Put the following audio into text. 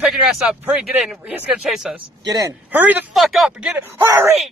Picking your ass up. Hurry, get in. He's gonna chase us. Get in. Hurry the fuck up. Get in. Hurry!